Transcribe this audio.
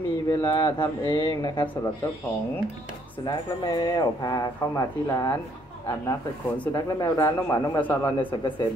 มีเวลาทำเองนะครับสำหรับเจ้าของสุนัขและแมวพาเข้ามาที่ร้านอาบน้ำตัดขนสุนัขและแมวร้านน้องหมาน้องแมวซาลอนในสวนเกษตร